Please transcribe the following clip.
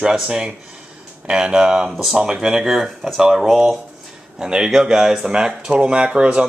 Dressing and balsamic vinegar. That's how I roll. And there you go, guys. The total macros on